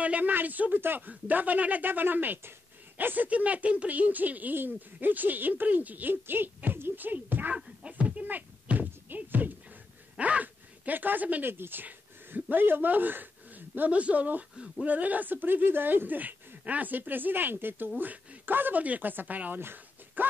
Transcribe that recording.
Le mani subito dove non le devono mettere. E se ti mette incinta, e se ti mette incinta, ah? Che cosa me ne dice? Ma io, mamma sono una ragazza previdente. Ah, sei presidente tu? Cosa vuol dire questa parola? Cosa?